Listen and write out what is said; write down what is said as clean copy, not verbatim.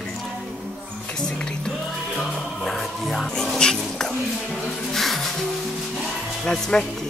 Che segreto? Nadia è incinta. La smetti?